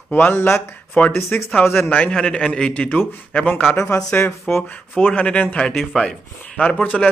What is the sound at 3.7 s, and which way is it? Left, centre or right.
Speech, left.